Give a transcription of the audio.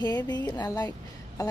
Heavy, and I like